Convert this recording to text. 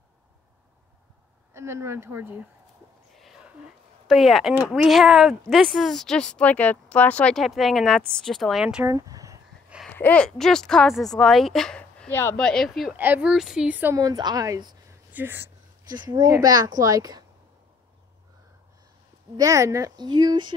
And then run towards you. But yeah, and we have, this is just like a flashlight type thing, and that's just a lantern. It just causes light. Yeah, but if you ever see someone's eyes, just roll back, like, then you should.